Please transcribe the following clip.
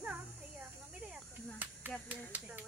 No, no mire ya. No, ya.